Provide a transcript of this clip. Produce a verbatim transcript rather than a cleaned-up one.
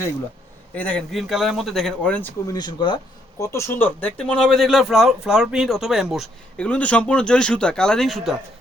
এগুলো এই দেখেন, গ্রিন কালারের মধ্যে দেখেন অরেঞ্জ কম্বিনেশন করা, কত সুন্দর দেখতে মনে হবে যে এগুলো flower flower print অথবা এমবোস। এগুলো কিন্তু সম্পূর্ণ জরি সুতা, কালারিং সুতা।